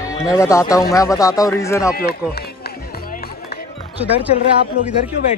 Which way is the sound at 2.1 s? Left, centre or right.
Left.